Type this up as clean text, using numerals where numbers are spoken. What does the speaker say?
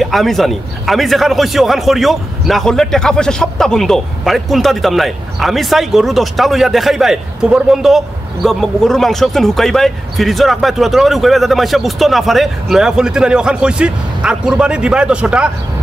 আমি জানি, আমি যেখান কইছি ওখান করিও, না করলে টেকা পয়সা সবটা বন্ধ, বাড়িত কুন্তা দিতাম নায়। আমি চাই গরু 10টা লইয়া দেখাইবায়, পুবর বন্ধ গরুর মাংস একদিন হুকাইবায়, ফ্রিজো রাখবায়, তুরা তুরা করি হুকাইবায়, যাতে মানষে বুঝতো না পারে, নয়া পলিথিন আনি ওখান কইছি। আর কুরবানি দিবায় 10টা,